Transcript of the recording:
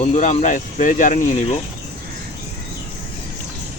বন্ধুরা, আমরা spray jar নিয়ে নিব।